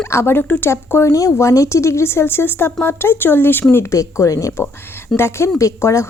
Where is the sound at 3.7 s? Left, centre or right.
Left.